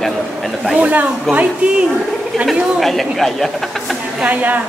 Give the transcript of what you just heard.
Ano tayo? Go lang, Go. Fighting! Ano yun? Kaya-kaya. Kaya.